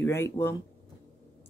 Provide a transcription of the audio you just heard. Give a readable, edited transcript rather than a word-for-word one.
Right? Well,